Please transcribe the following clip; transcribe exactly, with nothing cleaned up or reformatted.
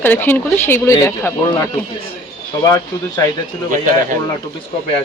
কালেকশনগুলো সেগুলোই দেখাবো। ওড়না টু পিস, সবার শুধু চাহিদা ছিল ভাইয়া ওড়না টু পিস কবে।